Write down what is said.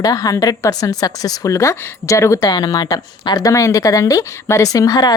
100% సక్సెస్ఫుల్గా జరుగుతాయన్నమాట. అర్థమైంది కదండి. మరి సింహరాశి.